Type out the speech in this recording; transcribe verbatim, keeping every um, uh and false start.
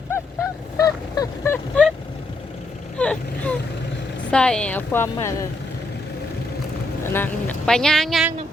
ใส่แอวความมา อันนั้นไปย่างย่าง.